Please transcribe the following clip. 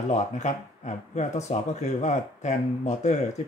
หลอดนะครับเพื่อทดสอบก็คือว่าแทนมอเตอร์ที่